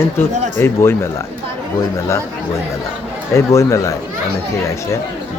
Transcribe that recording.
কিন্তু এই বইমেলা, বইমেলা, বইমেলা, এই বইমেলায় অনেকেই এসে।